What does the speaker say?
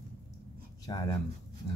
ชาดำ